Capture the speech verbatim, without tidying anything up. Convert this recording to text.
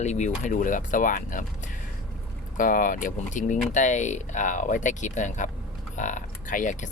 รีวิวให้ดูเลยครับสว่านนะครับ ก็เดี๋ยวผมทิ้งลิงก์ใต้ ไว้ใต้คลิปนะครับ ใครอยากจะ